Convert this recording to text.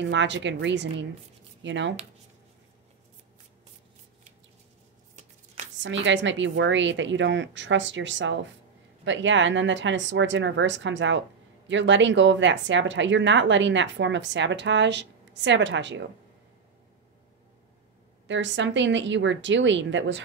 Logic and reasoning, you know? Some of you guys might be worried that you don't trust yourself. But yeah, and then the Ten of Swords in reverse comes out. You're letting go of that sabotage. You're not letting that form of sabotage sabotage you. There's something that you were doing that was